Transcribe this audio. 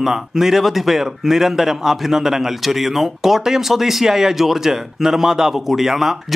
നിരവധി പേർ നിരന്തരം അഭിനന്ദനങ്ങൾ ചൊരിയുന്നു. കോട്ടയം സ്വദേശിയായ ജോർജ് നിർമ്മാതാവ് കൂടിയാണ്.